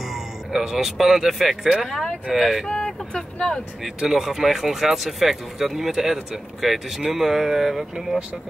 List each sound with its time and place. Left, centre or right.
0.0 s speech: centre
2.7 s vehicle: left
4.1 s speech: centre